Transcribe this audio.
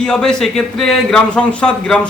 হবে? সেক্ষেত্রে গ্রাম সংসদ, গ্রাম